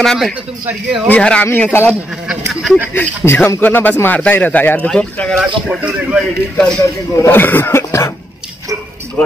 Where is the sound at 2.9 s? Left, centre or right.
Left.